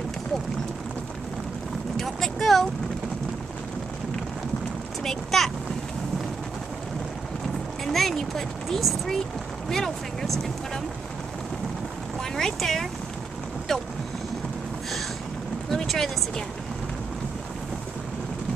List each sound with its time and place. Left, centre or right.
2.0 s speech: centre
5.0 s speech: centre
7.8 s speech: centre
12.4 s speech: centre
15.7 s speech: centre